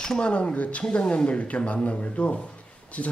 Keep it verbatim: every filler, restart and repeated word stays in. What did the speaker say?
수많은 그 청장년들 이렇게 만나고 해도 진짜.